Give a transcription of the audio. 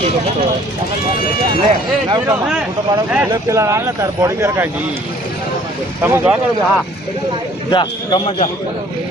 લે લાવ કમા, ફોટો પાડો. લે પેલા હાલ ને તાર બોડી કર કાંઈ તમે જા કરો. હા, જા કમા જા.